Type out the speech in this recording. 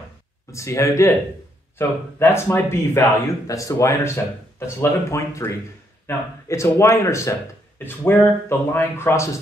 Let's see how it did. So that's my b value. That's the y-intercept. That's 11.3. Now, it's a y-intercept. It's where the line crosses.